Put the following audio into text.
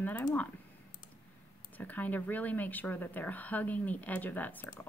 That I want to kind of really make sure that they're hugging the edge of that circle.